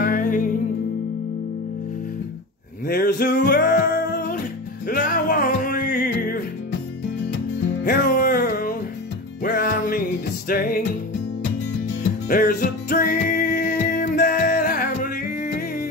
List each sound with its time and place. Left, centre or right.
0.0 s music: left
2.9 s music: left
7.8 s music: left
12.3 s music: left